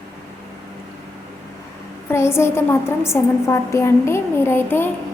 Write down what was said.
Price అయితే మాత్రం 740 అండి. మీరైతే.